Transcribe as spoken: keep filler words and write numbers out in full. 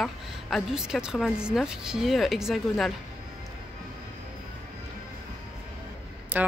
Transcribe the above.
À douze quatre-vingt-dix-neuf qui est hexagonal. Alors